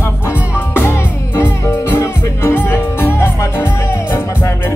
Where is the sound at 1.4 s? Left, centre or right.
Left.